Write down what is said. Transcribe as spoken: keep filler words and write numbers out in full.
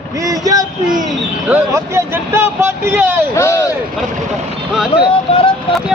BJP, ಭಾರತೀಯ ಜನತಾ ಪಾರ್ಟಿಗೆ. ಭಾರತ್.